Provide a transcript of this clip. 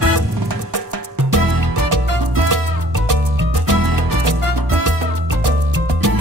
(no speech)